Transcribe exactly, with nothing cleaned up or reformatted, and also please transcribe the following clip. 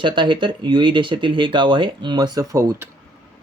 आहे? तर U A E देशातील हे गाव आहे मसफौत.